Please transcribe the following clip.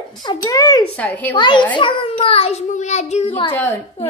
I do. So here we go. Why are you telling lies, Mummy? I do like. You don't.